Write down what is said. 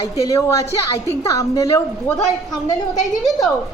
টাইটেলেও আছে, I think থাম্বনেলেও বোধ হয়, থাম্বনেলে ওটাই দিবি তো?